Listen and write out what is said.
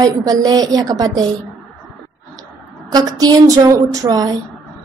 Uba leh ïa kaba dei. Ka ktien jong U Trai.